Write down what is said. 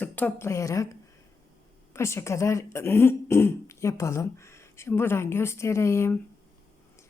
Toplayarak başa kadar yapalım. Şimdi buradan göstereyim.